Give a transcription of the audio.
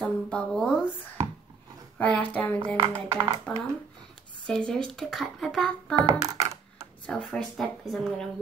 Some bubbles right after I'm done with my bath bomb. Scissors to cut my bath bomb. So first step is I'm gonna